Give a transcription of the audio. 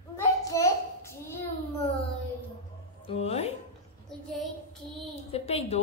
Mãe. Oi? Você peidou?